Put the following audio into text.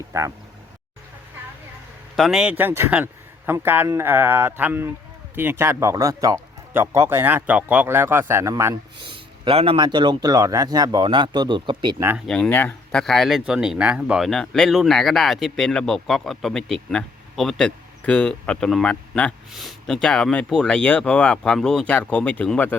ตาม ตอนนี้ช่างชาติทำการ ทำที่ช่างชาติบอกเนาะเจาะก๊อกเลยนะเจาะก๊อกแล้วก็ใส่น้ำมัน แล้วน้ำมันจะลงตลอดนะที่ชาติบอกนะตัวดูดก็ปิดนะ อย่างเนี้ยถ้าใครเล่นโซนิกนะบอกนะเล่นรุ่นไหนก็ได้ที่เป็นระบบก๊อก automatic นะ automatic คืออัตโนมัตินะ ช่างชาติก็ไม่พูดอะไรเยอะเพราะว่าความรู้ของชาติคงไม่ถึงว่าจะ